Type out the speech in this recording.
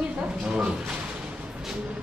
हो.